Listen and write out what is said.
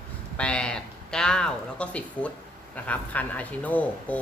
8 9 แล้วก็ 10 ฟุตนะครับ คันอาชิโน่โก